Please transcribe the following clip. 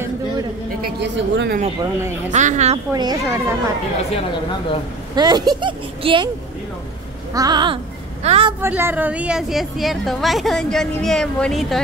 Duro. Es que aquí es seguro, mi amor, por eso no hay ejército. Ajá, por eso, ¿verdad, papi? ¿Quién? Ah, por la rodilla, sí es cierto. Vaya, don Johnny, bien bonito.